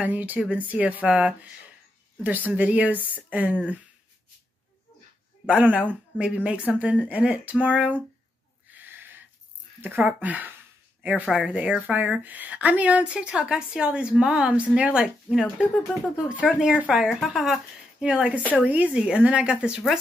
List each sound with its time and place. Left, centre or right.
0.0 s speech: right
5.5 s a woman's voice: right
7.1 s speech: right
8.7 s a sound: right
9.8 s a woman's voice: right
15.2 s speech: centre
16.3 s a woman's voice: centre